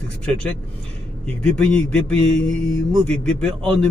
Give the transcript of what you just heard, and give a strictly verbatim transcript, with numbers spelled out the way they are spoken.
Tych sprzeczek. I gdyby nie, gdyby, mówię, gdyby on